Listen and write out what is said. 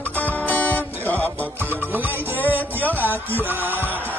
Nĩwambakia. Ũgeithĩtio gakira.